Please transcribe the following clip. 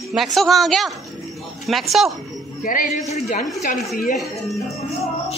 मैक्सो कहाँ गया? मैक्सो कह रहे हैं थोड़ी जान बचानी चाहिए।